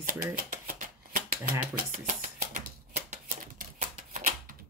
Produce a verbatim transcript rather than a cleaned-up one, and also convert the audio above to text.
Spirit. The High Priestess.